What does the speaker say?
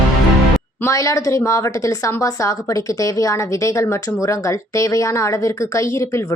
மயிலாடுதுறை மாவட்டத்தில் சம்பா சாகுபடிக்கு தேவையான விதைகள் மற்றும் உரங்கள் தேவையான அளவிற்கு கையிருப்பில்.